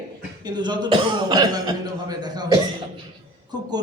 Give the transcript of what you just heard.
কিন্তু যতটুকু মোবাইল বা বিভিন্নভাবে দেখা হয়েছে, খুব।